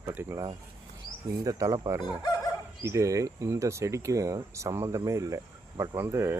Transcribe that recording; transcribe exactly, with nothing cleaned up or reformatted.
பார்த்தீங்களா? இந்த தழை பாருங்கள், இது இந்த செடிக்கும் சம்மந்தமே இல்லை. பட் வந்து.